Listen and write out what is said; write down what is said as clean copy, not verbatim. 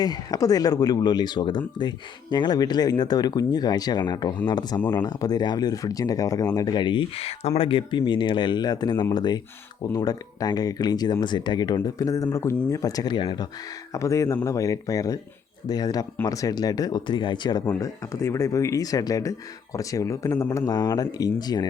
അപ്പോൾ ഇത് എല്ലാവർക്കും ഒരു ബ്ലോയിലേക്ക് സ്വാഗതം. ദേ ഞങ്ങളെ വീട്ടിലെ ഇന്നത്തെ ഒരു കുഞ്ഞു കാഴ്ചകളാണ് കേട്ടോ, നടന്ന സംഭവങ്ങളാണ്. അപ്പോൾ ഇത് രാവിലെ ഒരു ഫ്രിഡ്ജിന്റെ കവറൊക്കെ നന്നായിട്ട് കഴുകി നമ്മുടെ ഗപ്പി മീനുകളെ എല്ലാത്തിനും നമ്മളിതേ ഒന്നുകൂടെ ടാങ്കൊക്കെ ക്ലീൻ ചെയ്ത് നമ്മൾ സെറ്റാക്കിയിട്ടുണ്ട്. പിന്നെ ഇത് നമ്മുടെ കുഞ്ഞ് പച്ചക്കറിയാണ് കേട്ടോ. അപ്പോൾ ഇത് നമ്മുടെ വയലറ്റ് പയർ ദേ അതിന്റെ മറു സൈഡിലായിട്ട് ഒത്തിരി കാഴ്ച കിടപ്പുണ്ട്. അപ്പോൾ ഇത് ഇവിടെ ഇപ്പോൾ ഈ സൈഡിലായിട്ട് കുറച്ചേ ഉള്ളൂ. പിന്നെ നമ്മുടെ നാടൻ ഇഞ്ചിയാണ്.